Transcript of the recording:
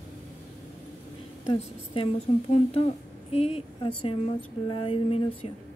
Entonces tenemos un punto y hacemos la disminución.